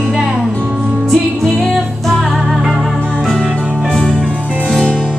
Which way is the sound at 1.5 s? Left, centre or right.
Centre.